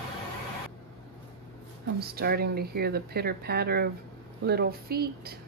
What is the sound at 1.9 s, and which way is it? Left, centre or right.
Speech, right.